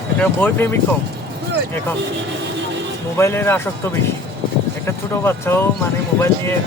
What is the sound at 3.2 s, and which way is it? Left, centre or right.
Speech, centre.